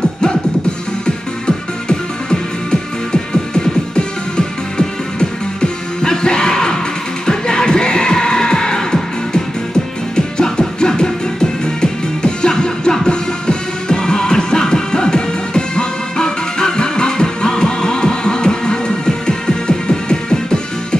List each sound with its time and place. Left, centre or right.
1.9 s music: centre